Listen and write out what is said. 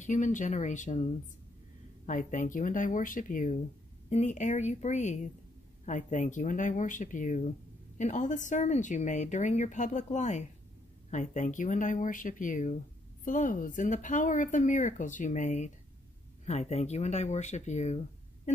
Human generations. I thank you and I worship you in the air you breathe. I thank you and I worship you in all the sermons you made during your public life. I thank you and I worship you. Flows in the power of the miracles you made. I thank you and I worship you. In